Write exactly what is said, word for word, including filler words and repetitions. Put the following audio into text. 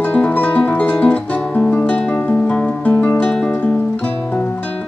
(no speech)